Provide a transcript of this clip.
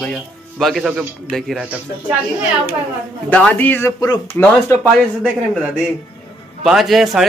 भैया, बाकी सबके देख ही रहा है तब से। दादी is proof non stop 5 बजे से देख रहे हैं ना दादी, 5 बजे।